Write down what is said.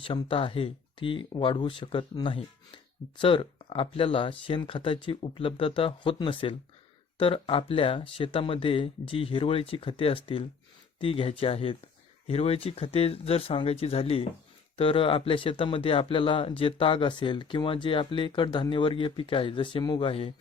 क्षमता आहे ती वाढवू शकत नाही. जर आपल्याला शेणखताची उपलब्धता होत नसेल तर आपल्या शेतामध्ये जी हिरवळीची खते असतील ती घ्यायची आहेत. हिरवळीची खते जर सांगायची झाली तर आपल्या शेतामध्ये आपल्याला जे ताग असेल किंवा जे आपले कडधान्यवर्गीय पिके आहे, जसे मूग आहे.